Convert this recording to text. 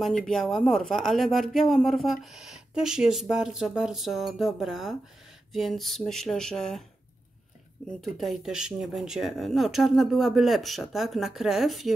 Nie biała morwa, ale biała morwa też jest bardzo, bardzo dobra, więc myślę, że tutaj też nie będzie, no czarna byłaby lepsza, tak, na krew.